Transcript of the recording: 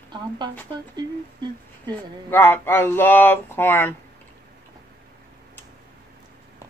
I'm about to eat this. God, I love corn.